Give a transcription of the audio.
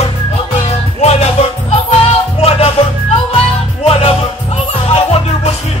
Oh well. Whatever. Oh well. Whatever. Oh well. Whatever. Oh well. I wonder what's